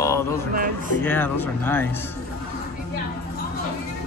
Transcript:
Oh, those are, yeah, those are nice.